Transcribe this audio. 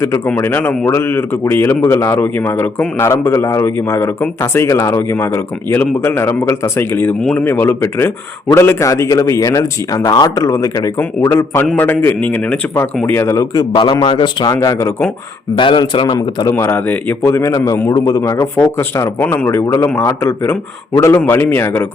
இருக்கோம் அப்படின்னா நம் உடலில் இருக்கக்கூடிய எலும்புகள் ஆரோக்கியமாக இருக்கும், நரம்புகள் ஆரோக்கியமாக இருக்கும், தசைகள் ஆரோக்கியமாக இருக்கும். எலும்புகள், நரம்புகள், தசைகள் இது மூணுமே வலுப்பெற்று உடலுக்கு அதிக அளவு எனர்ஜி, அந்த ஆற்றல் வந்து கிடைக்கும். உடல் பன்மடங்கு நீங்கள் நினைச்சு பார்க்க முடியாத அளவுக்கு பலமாக ஸ்ட்ராங்காக இருக்கும். பேலன்ஸ் எல்லாம் நமக்கு தடுமாறாது. எப்போதுமே நம்ம முழுவதுமாக ஃபோக்கஸ்டாக இருப்போம். நம்மளுடைய உடலும் ஆற்றல் பெறும், உடலும் வலிமையாக இருக்கும்.